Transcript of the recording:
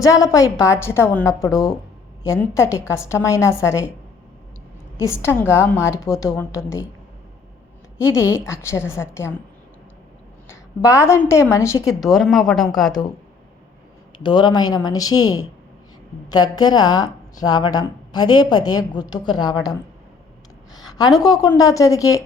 భుజాలపై బాధ్యత ఉన్నప్పుడు ఎంతటి కష్టమైనా సరే ఇష్టంగా మారిపోతూ ఉంటుంది. ఇది అక్షర సత్యం. బాధ అంటే మనిషికి దూరం అవ్వడం కాదు, దూరమైన మనిషి దగ్గర రావడం, పదే పదే గుర్తుకు రావడం. అనుకోకుండా జరిగే.